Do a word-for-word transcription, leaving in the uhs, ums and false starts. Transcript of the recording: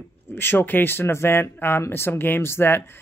Showcased an event, um, some games that